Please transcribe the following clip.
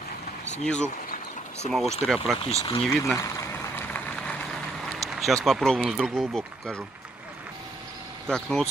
Снизу самого штыря практически не видно. Сейчас попробуем с другого боку покажу. Так, ну вот.